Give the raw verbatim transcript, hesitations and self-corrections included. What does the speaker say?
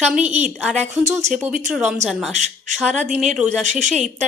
সামনে ঈদ, আর এখন চলছে পবিত্র রমজান মাস। সারা দিনের রোজা শেষে ইফতার।